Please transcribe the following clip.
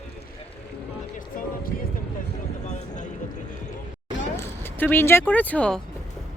তুমি এনজয় করেছো?